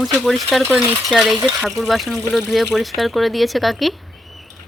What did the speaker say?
মুছে পরিষ্কার করে নিচ্ছে। আর এই যে ঠাকুর বাসনগুলো ধুয়ে পরিষ্কার করে দিয়েছে কাকি।